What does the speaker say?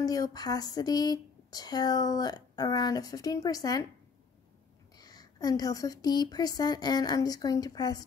The opacity till around 15% until 50%, and I'm just going to press